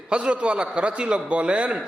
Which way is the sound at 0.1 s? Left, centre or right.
Right.